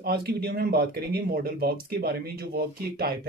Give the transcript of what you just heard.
आज की वीडियो में हम बात करेंगे मॉडल वर्ब्स के बारे में, जो वर्ब की एक टाइप है।